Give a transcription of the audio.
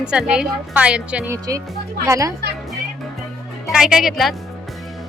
चालले पायलची आणि ह्याची. झालं? काय काय घेतलात?